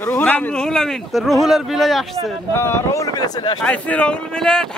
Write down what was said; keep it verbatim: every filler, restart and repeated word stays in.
নাম রুহুল আমিন। তো রুহুলের বিলে আসছেন? রুহুল বিলে চলে আসছে। আইসি রুহুল বিলে।